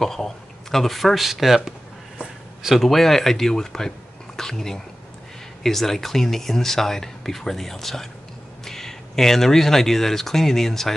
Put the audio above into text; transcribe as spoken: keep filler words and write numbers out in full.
Alcohol. Now the first step, so the way I, I deal with pipe cleaning is that I clean the inside before the outside. And the reason I do that is cleaning the inside